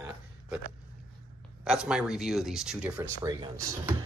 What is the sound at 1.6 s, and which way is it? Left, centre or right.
Speech, centre.